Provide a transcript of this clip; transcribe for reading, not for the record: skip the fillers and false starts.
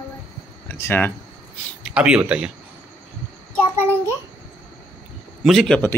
अच्छा, आप ये बताइए। क्या पढ़ेंगे? मुझे क्या पता।